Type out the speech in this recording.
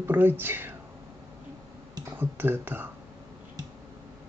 Выбрать вот это.